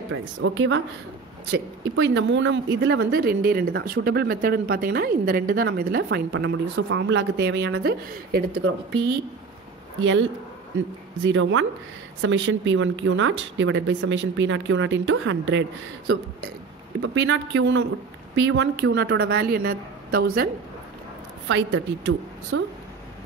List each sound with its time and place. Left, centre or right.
0.1 s speech: right
8.5 s speech: right
11.2 s speech: right
17.0 s a woman's voice: right
21.5 s speech: right